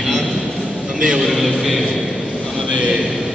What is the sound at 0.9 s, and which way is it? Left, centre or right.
Speech, right.